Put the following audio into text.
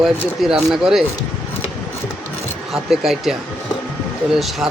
Wife যদি রান্না করে হাতে কাইটা, তাহলে স্বাদ।